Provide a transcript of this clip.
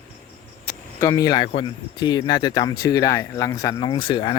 ก็มีหลายคนที่น่าจะจำชื่อได้รังสรรค์น้องเสือนะ